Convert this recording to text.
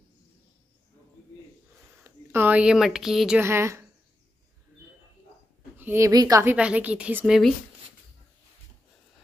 और ये मटकी जो है ये भी काफ़ी पहले की थी, इसमें भी।